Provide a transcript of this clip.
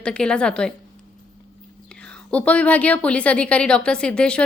केला जातोय. उपविभागीय पोलीस अधिकारी डॉक्टर सिद्धेश्वर.